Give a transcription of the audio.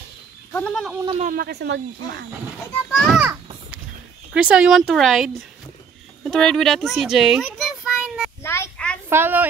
Ikaw naman ang una, mama, kasi maano. Ito pa! Crystal, you want to ride? You want to ride with Ate CJ? Where to find the like and Follow.